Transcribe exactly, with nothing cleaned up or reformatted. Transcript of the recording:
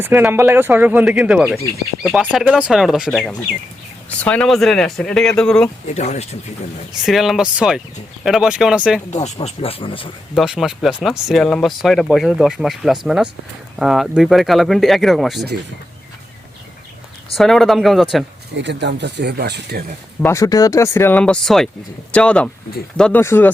স্ক্রিনে নাম্বার লাগে, সরাসরি ফোন দিয়ে কিনতে পারবে। তো পাঁচ সাইড করে ছয় নম্বর দর্শক দেখান। ছয় নম্বর জেনে নিয়ে আসছেন, এটা কত গরু? এটা হলস্টেইন ফ্রিজিয়ান ভাই। সিরিয়াল নাম্বার ছয়। এটা বয়স কেমন আছে? দশ মাস প্লাস মাইনাস হবে। দশ মাস প্লাস না? সিরিয়াল নাম্বার ছয়, এটা বয়স আছে দশ মাস প্লাস মাইনাস। দুই পারে কালা প্রিন্ট একই রকম আসছে। জি জি। ছয় নম্বরের দাম কেমন যাচ্ছেন? এটার দাম চাচ্ছে ভাই বাষট্টি হাজার। বাষট্টি হাজার টাকা, সিরিয়াল নাম্বার ছয়, চাওয়া দাম। জি। দরদাম সুযোগ।